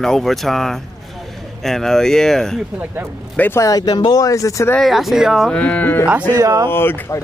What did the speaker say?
Overtime. And yeah. They play like them boys today. I see y'all. I see y'all.